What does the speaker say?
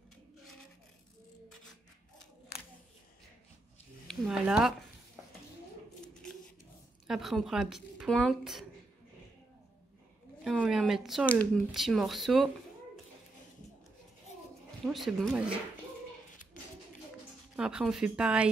Voilà. Après, on prend la petite pointe. Et on vient mettre sur le petit morceau. Oh, c'est bon, vas-y. Après, on fait pareil.